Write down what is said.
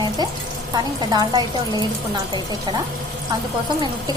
అయితే, కానీ ఇంకా డాల్డా అయితే లేదు ఇప్పుడు నాకైతే ఇక్కడ. అందుకోసం నేను ఉట్టిగా.